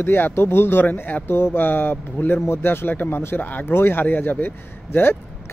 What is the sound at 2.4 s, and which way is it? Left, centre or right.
A man's voice, left.